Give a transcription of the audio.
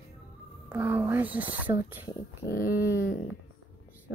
Bro, why is this so taking?